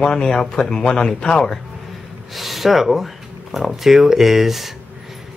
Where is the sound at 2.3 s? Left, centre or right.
Centre.